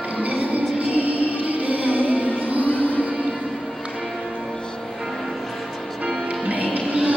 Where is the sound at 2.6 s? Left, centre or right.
Left.